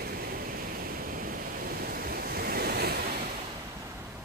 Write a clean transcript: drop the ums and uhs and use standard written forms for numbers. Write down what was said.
(no speech)